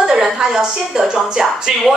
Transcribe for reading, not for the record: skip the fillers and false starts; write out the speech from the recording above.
的人，他要先得庄稼。 See, what